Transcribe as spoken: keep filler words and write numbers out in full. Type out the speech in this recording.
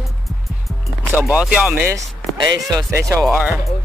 So both y'all missed. Hey, so it's H O R.